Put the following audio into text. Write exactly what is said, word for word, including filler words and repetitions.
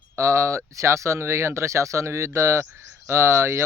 अ, शासन, यंत्र शासन, विविध अ,